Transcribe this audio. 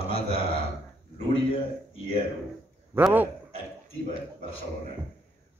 Mà de Núria i Edu. Bravo. Activa Barcelona.